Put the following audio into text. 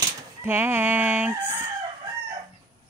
Thanks.